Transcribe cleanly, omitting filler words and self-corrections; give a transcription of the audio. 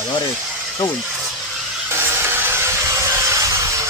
Valores. Sunt.